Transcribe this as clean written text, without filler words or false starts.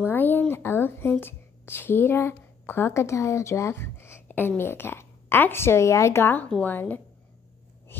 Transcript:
Lion, elephant, cheetah, crocodile, giraffe, and meerkat. Actually, I got one.